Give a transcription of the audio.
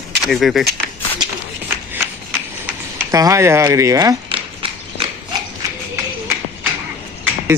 देख, देख, देख। कहाँ जा रही हो, हाँ?